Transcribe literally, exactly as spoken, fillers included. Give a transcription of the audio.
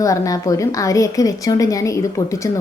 പറഞ്ഞാൽ പോലും അവരെയൊക്കെ വെച്ചുകൊണ്ട് ഞാൻ ഇത് പൊട്ടിച്ച്.